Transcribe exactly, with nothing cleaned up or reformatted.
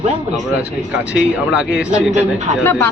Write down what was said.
আমরা আজকে কাছেই, আমরা আগে এসেছি এখানে। না।